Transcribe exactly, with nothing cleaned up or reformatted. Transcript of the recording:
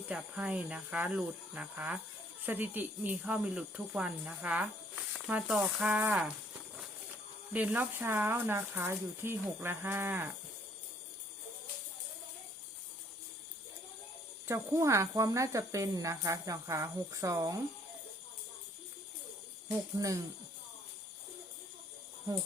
จับให้นะคะ หลุดนะคะ สถิติมีเข้ามีหลุดทุกวันนะคะ มาต่อค่ะ เด่นรอบเช้านะคะอยู่ที่หกและห้า จับคู่หาความน่าจะเป็นนะคะสองขาหกสอง หกหนึ่ง หก